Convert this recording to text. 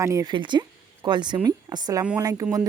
বানিয়ে ফেলছি কলসেমি। আসসালামু আলাইকুম বন্ধু।